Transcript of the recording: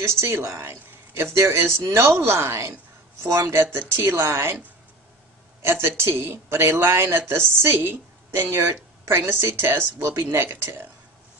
Your C line. If there is no line formed at the T line, at the T, but a line at the C, then your pregnancy test will be negative.